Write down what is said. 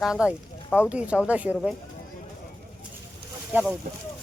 कांदा आहे, पावती 1400 रुपये. या पावती.